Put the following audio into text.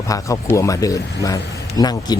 พาครอบครัวมาเดินมานั่งกิน